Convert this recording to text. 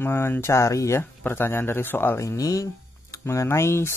Mencari ya pertanyaan dari soal ini mengenai.